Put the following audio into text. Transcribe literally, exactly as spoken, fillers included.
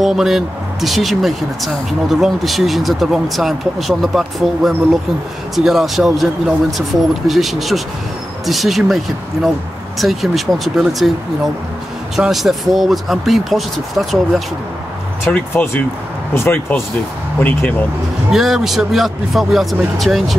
In decision making at times, you know, the wrong decisions at the wrong time, putting us on the back foot when we're looking to get ourselves in, you know, into forward positions. Just decision making, you know, taking responsibility, you know, trying to step forward and being positive. That's all we ask for them. Tariqe Fosu was very positive when he came on. Yeah, we said we had, we felt we had to make a change.